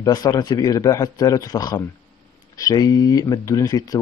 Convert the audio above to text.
بصر نتبع الباء حتى لا تفخم. شيء مد في.